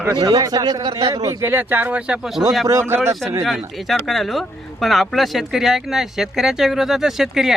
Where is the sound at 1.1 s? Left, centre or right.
Right.